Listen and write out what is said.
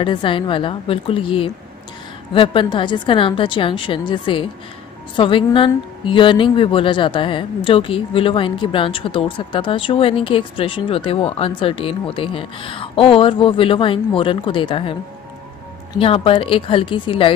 Design वाला बिल्कुल ये वेपन था जिसका नाम था चियांगशन, जिसे सोविंगनन यर्निंग भी बोला जाता है, जो कि विलोवाइन की ब्रांच को तोड़ सकता था। चू एनी के एक्सप्रेशन जो थे वो अनसर्टेन होते हैं और वो विलोवाइन मोरन को देता है। यहाँ पर एक हल्की सी लाइट।